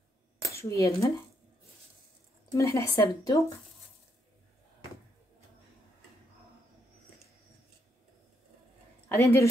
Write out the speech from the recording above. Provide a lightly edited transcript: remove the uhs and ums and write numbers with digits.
شوية الملح، الملح على حساب الذوق. غادي نديرو.